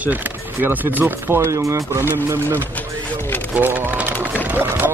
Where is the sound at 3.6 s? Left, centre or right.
Right.